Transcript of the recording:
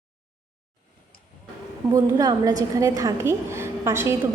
বন্ধুরা, আমরা যেখানে থাকি পাশেই তো।